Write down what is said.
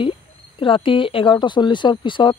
ৰাতি 11:40ৰ পিছত।